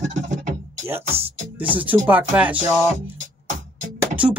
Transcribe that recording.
Yes. This is Tupac Fats, y'all.